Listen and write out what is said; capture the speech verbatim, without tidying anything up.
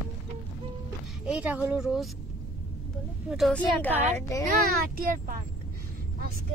এইটা হলো রোজ রোজ গার্ডেন। না, টিয়ার পার্ক। আজকে।